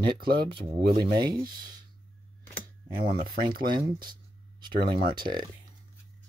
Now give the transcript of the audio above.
Hit Clubs, Willie Mays. And one the Franklin, Sterling Marte.